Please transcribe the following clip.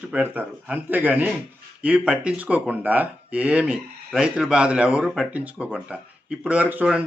పెడతారు. అంతేగాని ఇవి పట్టించుకోకుండా ఏమి రైతుల బాధలు ఎవరు పట్టించుకోకుండా ఇప్పటి వరకు చూడండి.